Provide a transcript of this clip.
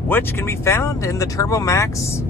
which can be found in the TurboMax